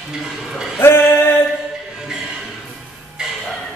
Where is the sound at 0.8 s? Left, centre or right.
Left.